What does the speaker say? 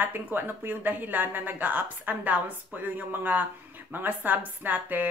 Natin kung ano po yung dahilan na nag-ups and downs po yung mga subs natin.